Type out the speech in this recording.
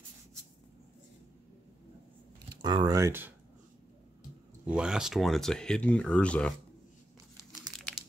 All right. Last one. It's a hidden Urza.